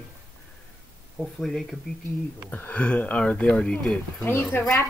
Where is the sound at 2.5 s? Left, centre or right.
Left.